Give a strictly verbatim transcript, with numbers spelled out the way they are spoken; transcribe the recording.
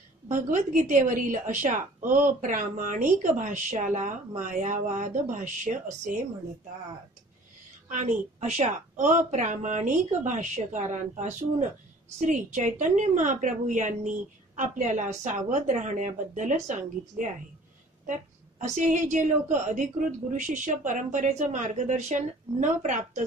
भगवद्गीतेवरील अशा अप्रामाणिक भाष्याला मायावाद भाष्य असे म्हणतात. आणि अशा अप्रामाणिक भाष्यकारांपासून श्री चैतन्य महाप्रभू यांनी आपल्याला सावध राहण्याबद्दल सांगितले आहे. तर असे हे जे लोक अधिकृत गुरुशिष्य परंपरेचं मार्गदर्शन न प्राप्त.